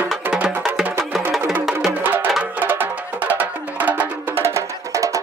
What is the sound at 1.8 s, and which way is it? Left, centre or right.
Music, right.